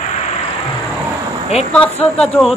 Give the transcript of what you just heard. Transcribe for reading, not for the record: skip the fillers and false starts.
Headmaster का जो।